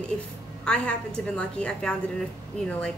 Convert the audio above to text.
If I happen to have been lucky, I found it in a, you know, like